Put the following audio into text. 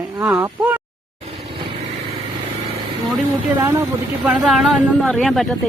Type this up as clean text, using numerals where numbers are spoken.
അപ്പോൾ മോടി കൂട്ടിയതാണോ പുതുക്കി പണിതാണോ എന്നൊന്നും അറിയാൻ പറ്റത്തില്ല.